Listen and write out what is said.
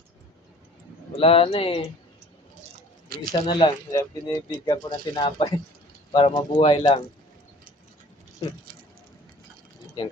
Wala na eh. Yung isa na lang. Kaya binibigyan ko ng tinapay para mabuhay lang. Yan.